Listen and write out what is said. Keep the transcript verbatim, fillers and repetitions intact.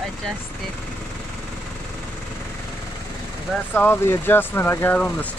Adjust it. Well, that's all the adjustment I got on the